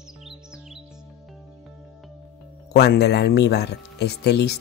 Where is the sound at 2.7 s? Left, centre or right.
Left.